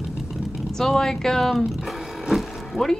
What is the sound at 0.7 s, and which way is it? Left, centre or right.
Speech, centre.